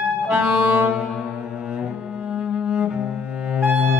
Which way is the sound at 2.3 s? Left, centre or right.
Centre.